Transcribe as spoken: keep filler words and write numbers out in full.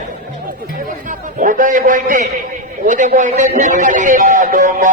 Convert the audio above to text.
Uday Goethe, Uday Goethe.